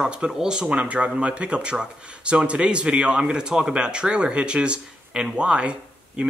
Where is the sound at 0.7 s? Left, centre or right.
Right.